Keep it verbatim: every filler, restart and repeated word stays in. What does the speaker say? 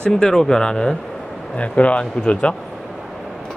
침대로 변하는 예, 그러한 구조죠.